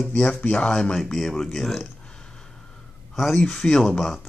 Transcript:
The FBI might be able to get it. How do you feel about